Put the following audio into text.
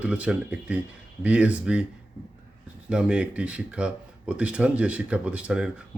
তুলেছেন একটি বিএসবি নামে একটি শিক্ষা প্রতিষ্ঠান, যে শিক্ষা প্রতিষ্ঠানের।